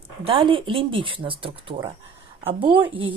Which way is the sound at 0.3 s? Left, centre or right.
Right.